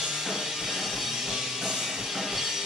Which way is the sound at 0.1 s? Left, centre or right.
Centre.